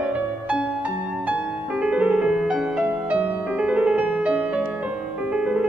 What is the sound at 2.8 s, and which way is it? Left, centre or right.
Music, right.